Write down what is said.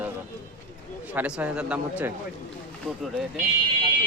6500 দাম হচ্ছে।